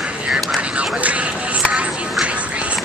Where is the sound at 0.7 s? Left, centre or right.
Centre.